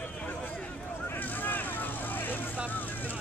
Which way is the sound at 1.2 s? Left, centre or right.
Left.